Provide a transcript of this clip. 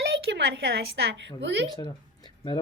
Aleyküm arkadaşlar. Bugün Aleykümselam. Merhaba.